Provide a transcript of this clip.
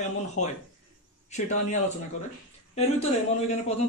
এমন হয় সেটা নিয়ে আলোচনা করে। এর ভিতরে মনোবিজ্ঞানের প্রথম